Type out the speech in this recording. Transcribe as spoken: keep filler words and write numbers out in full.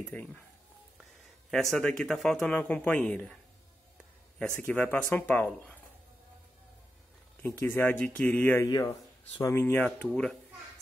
Essa daqui tá faltando uma companheira. Essa aqui vai para São Paulo. Quem quiser adquirir aí, ó, sua miniatura.